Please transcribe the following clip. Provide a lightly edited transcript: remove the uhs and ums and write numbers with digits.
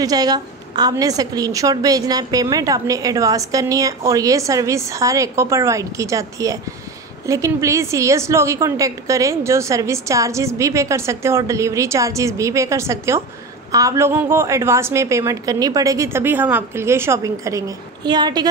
जाएगा। आपने स्क्रीनशॉट भेजना है, पेमेंट आपने एडवांस करनी है और ये सर्विस हर एक को प्रोवाइड की जाती है। लेकिन प्लीज़ सीरियस लोग ही कांटेक्ट करें जो सर्विस चार्जेस भी पे कर सकते हो और डिलीवरी चार्जेस भी पे कर सकते हो। आप लोगों को एडवांस में पेमेंट करनी पड़ेगी, तभी हम आपके लिए शॉपिंग करेंगे। ये आर्टिकल।